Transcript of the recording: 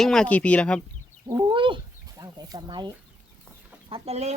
ยงมากี่ปีแล้วครับ อุ้ยตั้งแต่สมัย พัตเตเล